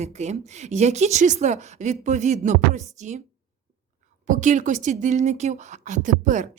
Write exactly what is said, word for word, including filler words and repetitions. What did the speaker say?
Які числа, відповідно, прості по кількості дільників? А тепер